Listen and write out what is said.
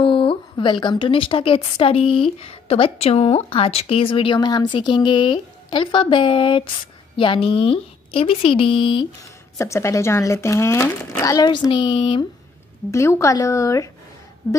Welcome to Nishtha Kids Study. तो बच्चों, आज के इस वीडियो में हम सीखेंगे अल्फ़ाबेट्स यानी ABCD। सबसे पहले जान लेते हैं colours name. Blue colour.